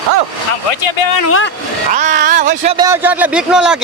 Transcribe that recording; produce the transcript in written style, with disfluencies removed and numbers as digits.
હવ. આમ વચ્ચે બેવાનું હો. હા, વચ્ચે બેહો છો એટલે બીક નો લાગે.